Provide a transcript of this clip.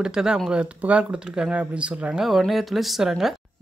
கொடுத்ததை அவங்க புகார் கொடுத்துருக்காங்க அப்படின்னு சொல்கிறாங்க. உடனே துளசி சொல்கிறாங்க.